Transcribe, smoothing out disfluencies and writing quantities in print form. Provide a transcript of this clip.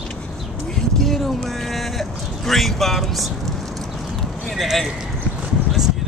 We get them at Green Bottoms. We in the A. Let's get